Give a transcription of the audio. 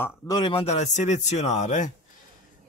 Dovremo andare a selezionare.